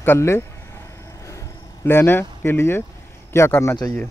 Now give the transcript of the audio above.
कल्ले लेने के लिए क्या करना चाहिए?